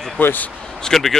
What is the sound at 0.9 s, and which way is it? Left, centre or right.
Speech, centre.